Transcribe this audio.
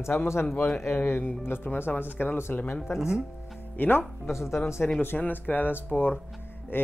Pensábamos en los primeros avances que eran los Elementals. Y no, resultaron ser ilusiones creadas por